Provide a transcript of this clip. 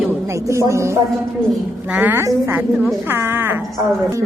อยู่ในที่นี้ นะ สาธุค่ะ